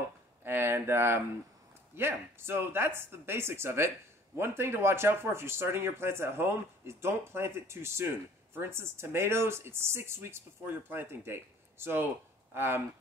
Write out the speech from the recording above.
And yeah, so that's the basics of it. One thing to watch out for if you're starting your plants at home is don't plant it too soon. For instance, tomatoes, it's 6 weeks before your planting date. So